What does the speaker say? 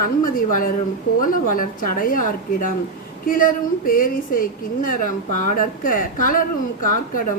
தன்மதி வளரும் கோல வளர் சடையார்க்கிடம் கிளரும் பேரிசை கிண்ணரம் பாடற்க கலரும் கார்க்கடம்.